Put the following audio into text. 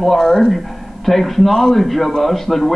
Large takes knowledge of us that we